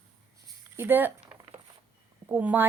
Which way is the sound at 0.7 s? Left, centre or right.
Right.